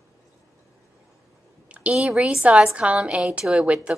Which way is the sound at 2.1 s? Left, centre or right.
Centre.